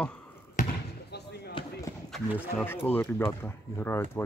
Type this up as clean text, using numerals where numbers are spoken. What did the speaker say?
Местная школа, ребята играют в